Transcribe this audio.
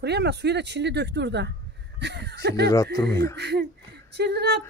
Kuruyor ama suyu da çilli döktü orada. Çilli rahat durmuyor. Çilli rahat.